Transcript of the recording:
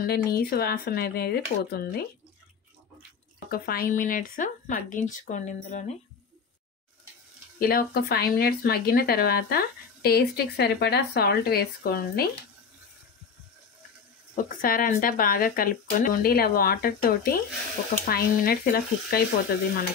ఉండే నీసు వాసన అనేది పోతుంది. ఒక 5 మినిట్స్ మగ్గించుకోండి ఇందులోనే. ఇలా ఒక 5 మినిట్స్ మగ్గిన తర్వాత టేస్ట్కి సరిపడా సాల్ట్ వేసుకోండి. ఒకసారి అంతా బాగా కలుపుకొని ఇలా వాటర్ తోటి ఒక 5 మినిట్స్ ఇలా కుక్ అయిపోతుంది మనకి.